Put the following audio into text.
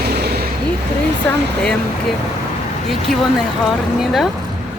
І хризантемки, які вони гарні, да?